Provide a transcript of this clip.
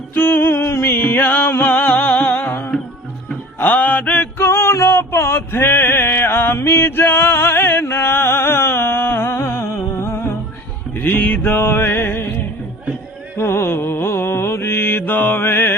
তুমি আমার, আর কোন পথে আমি যাই না। হৃদয়ে, ও হৃদয়ে।